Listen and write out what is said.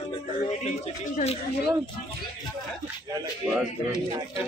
बस।